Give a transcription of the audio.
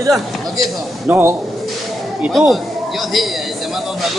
¿No quiso? No. ¿Y tú? Yo sí, te mando un saludo.